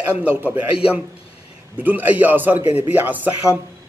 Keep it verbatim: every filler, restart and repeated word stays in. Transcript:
امنه وطبيعيه بدون اي اثار جانبيه على الصحة.